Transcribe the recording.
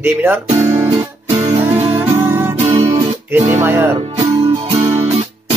D minor ke D mayor.